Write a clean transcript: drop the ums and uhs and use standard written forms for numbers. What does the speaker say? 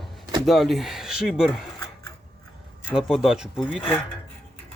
Далі шибер на подачу повітря.